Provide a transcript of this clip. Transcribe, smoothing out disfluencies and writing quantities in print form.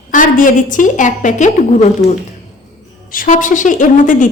আর দিয়ে দিচ্ছি 1 প্যাকেট গুঁড়ো দুধ। সবশেষে এর মধ্যে দিতে